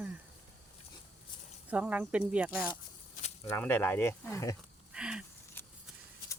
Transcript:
สองหลังเป็นเวียกแล้ว หลังมันได้หลายเด้